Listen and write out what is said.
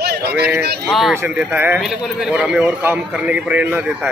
हमें मोटिवेशन देता है। बिल्कुल। और हमें और काम करने की प्रेरणा देता है।